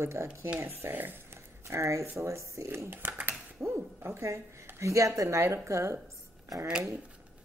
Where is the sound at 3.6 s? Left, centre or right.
Right.